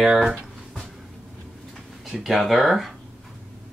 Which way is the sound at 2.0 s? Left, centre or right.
Centre.